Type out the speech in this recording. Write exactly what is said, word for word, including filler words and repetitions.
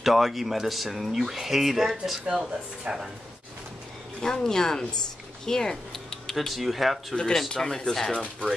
Doggy medicine, and you hate it. It's hard to fill this, Kevin. Yum yums. Here. Bitsy, you have to. Your Look at him turn his head. stomach is gonna break.